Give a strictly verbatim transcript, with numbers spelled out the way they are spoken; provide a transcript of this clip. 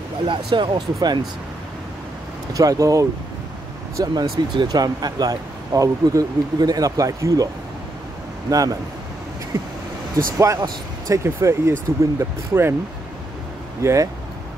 Like, like certain Arsenal fans try to go, oh, certain man I speak to, they try and act like, oh, we're, we're, we're going to end up like you lot. Nah, man. Despite us taking thirty years to win the Prem, yeah,